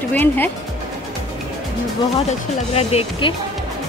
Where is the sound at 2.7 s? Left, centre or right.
Left.